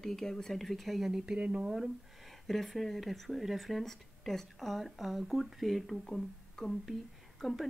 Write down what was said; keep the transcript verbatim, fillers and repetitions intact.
है, क्या वो साइंटिफिक है या नहीं। फिर है norm referenced test are a good way to company।